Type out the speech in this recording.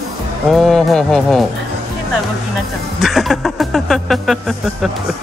おーほうほうほう。変な動きになっちゃう。